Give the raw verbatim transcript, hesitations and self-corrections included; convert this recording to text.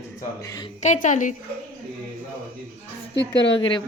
काय चालू आहे? स्पीकर वगैरे.